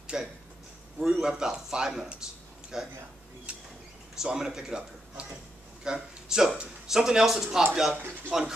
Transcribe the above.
Okay, we have about 5 minutes, okay? Yeah. So I'm going to pick it up here. Okay. Okay? So something else that's popped up on